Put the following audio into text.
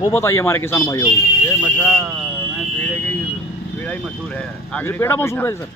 वो बताइए हमारे किसान भाइयों को। ये मथुरा में पेड़े की पेड़ा ही मशहूर है। ये पेड़ा मशहूर है सर।